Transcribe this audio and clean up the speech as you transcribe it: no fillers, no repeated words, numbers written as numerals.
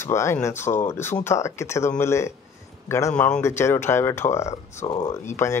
به آهن. سو ڏسون ٿا ڪٿي ٿو ملي. گهڻن ماڻهن کي چريو ٺاهي ويٺو آهي. سو هي پنهنجي.